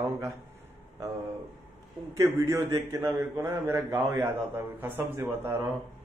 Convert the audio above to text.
गाँव का। उनके वीडियो देख के ना मेरे को ना मेरा गांव याद आता है, कसम से बता रहा हूँ।